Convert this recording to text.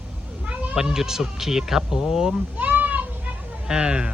วันหยุดสุดขีดครับผม